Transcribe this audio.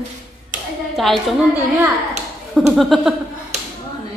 Chạy chúng thông tin á.